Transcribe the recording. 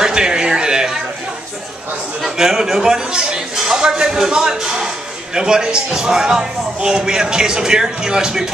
Birthday are here today? No, nobody's? My birthday for the month. Nobody's? That's fine. Well, we have Case up here. He likes to be.